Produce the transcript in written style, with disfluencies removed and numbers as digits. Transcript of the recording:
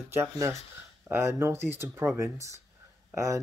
Jaffna's northeastern province.